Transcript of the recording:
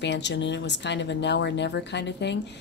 Expansion, and it was kind of a now or never kind of thing.